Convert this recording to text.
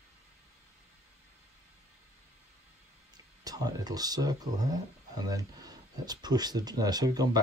Tight little circle here, and then let's push the, no, so we've gone back.